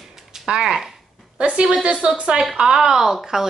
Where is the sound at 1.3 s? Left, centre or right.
Right.